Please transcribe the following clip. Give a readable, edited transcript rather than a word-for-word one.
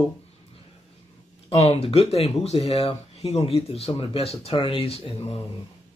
The good thing Boosie have, he gonna get to some of the best attorneys and